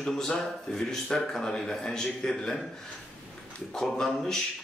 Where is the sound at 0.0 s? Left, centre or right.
Centre.